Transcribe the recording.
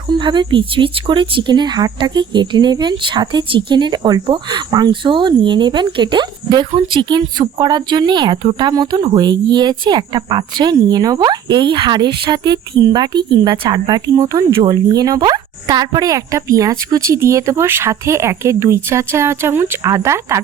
এরকমভাবে pitch pitch করে চিকেনের হাড়টাকে কেটে নেবেন, সাথে চিকেনের অল্প মাংসও নিয়ে নেবেন কেটে। দেখুন চিকেন স্যুপ করার জন্য এতটা মতন হয়ে গিয়েছে। একটা পাত্রে নিয়ে নেব। এই হাড়ের সাথে 3 বাটি কিংবা 4 বাটি মতন জল নিয়ে নেব। তারপরে একটা পেঁয়াজ কুচি দিয়ে দেবো, সাথে 1-2 চা চামচ আদা।